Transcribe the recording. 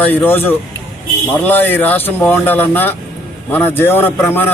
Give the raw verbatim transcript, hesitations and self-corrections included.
ఈరోజు మరలా ఈ రాష్ట్రం బాగుండాలన్నా, మన జీవన ప్రమాణ.